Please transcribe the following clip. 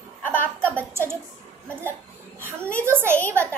अब आपका बच्चा जो मतलब हमने तो सही बताया।